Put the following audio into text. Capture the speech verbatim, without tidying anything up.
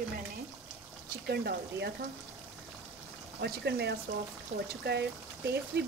मैंने चिकन डाल दिया था और चिकन मेरा सॉफ्ट हो चुका है। टेस्ट भी।